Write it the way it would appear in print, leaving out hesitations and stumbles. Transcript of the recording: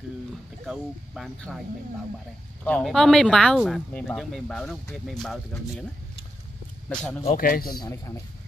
គឺដង្កូវបានក្លាយមេអំបៅបាត់ហើយ។ អូមេអំបៅ។ មេអំបៅអញ្ចឹងមេអំបៅហ្នឹងប្រភេទមេអំបៅដង្កូវនាងនៅខាងនោះ។ ខាងនេះខាងនេះ។